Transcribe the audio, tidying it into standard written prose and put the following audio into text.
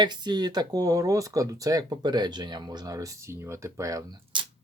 Контексті такого розкладу це як попередження можна розцінювати певне.